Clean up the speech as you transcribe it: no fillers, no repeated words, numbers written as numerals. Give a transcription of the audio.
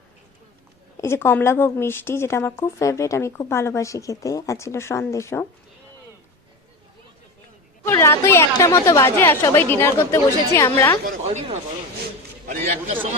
এই যে কমলাভোগ মিষ্টি, যেটা আমার খুব ফেভারিট, আমি খুব ভালোবাসি খেতে। আর ছিল সন্দেশও। রাত ওই 1টার মতো বাজে আর সবাই ডিনার করতে বসেছি আমরা।